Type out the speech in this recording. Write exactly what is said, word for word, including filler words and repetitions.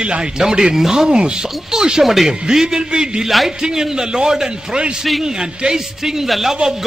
Delighted. நம்முடைய நாவும் சந்தோஷம் அடையும். We will be delighting in the Lord and praising and tasting the love of.